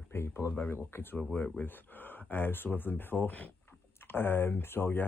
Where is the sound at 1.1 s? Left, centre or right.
Left.